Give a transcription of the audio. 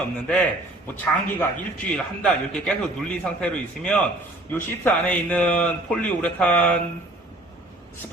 없는데 뭐 장기간 일주일, 한 달 이렇게 계속 눌린 상태로 있으면 이 시트 안에 있는 폴리우레탄.